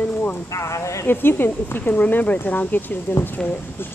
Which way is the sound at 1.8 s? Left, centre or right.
Left.